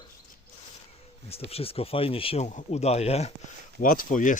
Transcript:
Więc to wszystko fajnie się udaje. Łatwo jest.